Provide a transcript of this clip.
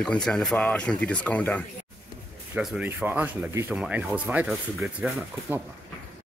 Konzerne verarschen und die Discounter. Ich lasse mich nicht verarschen, da gehe ich doch mal ein Haus weiter zu Götz Werner. Guck mal.